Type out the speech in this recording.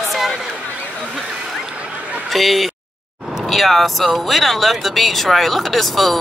Saturday. Peace. You all, so we done left the beach, right? Look at this food.